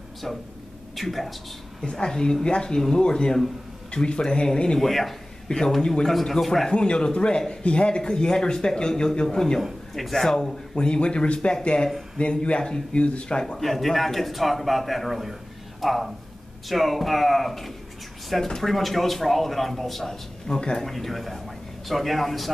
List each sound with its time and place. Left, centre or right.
0.9 s speech: centre
1.8 s speech: centre
4.7 s speech: centre
5.8 s speech: centre
6.7 s speech: left
9.9 s speech: centre; by 13.4 s left
13.6 s speech: centre
20.4 s speech: centre